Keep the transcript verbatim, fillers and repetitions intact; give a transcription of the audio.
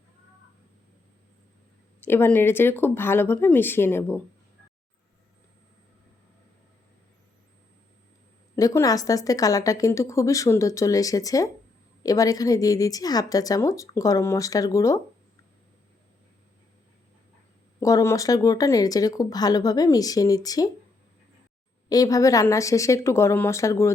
এবার নেড়েচেড়ে খুব ভালোভাবে মিশিয়ে নেব। দেখুন আস্তে আস্তে কালারটা কিন্তু খুবই সুন্দর চলে এসেছে। এবার এখানে দিয়ে দিচ্ছি হাফ চা চামচ গরম মশলার গুঁড়ো। গরম মশলার গুঁড়োটা নেড়েচেড়ে খুব ভালোভাবে মিশিয়ে নিচ্ছি। এইভাবে রান্নার শেষে একটু গরম মশলার গুঁড়ো।